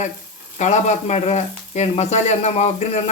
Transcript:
ಕಾಳಭಾತ್ ಮಾಡ್ರ, ಏನು ಮಸಾಲೆ ಅನ್ನ, ಒಗ್ಗರಣೆ ಅನ್ನ.